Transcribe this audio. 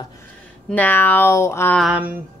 Now,